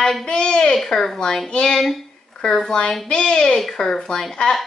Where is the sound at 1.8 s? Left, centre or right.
Centre.